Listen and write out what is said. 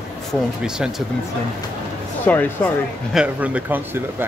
Form to be sent to them from, sorry, from the consulate back.